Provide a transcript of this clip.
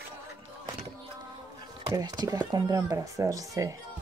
Que las chicas compran para hacerse.